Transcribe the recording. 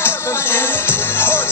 Heart.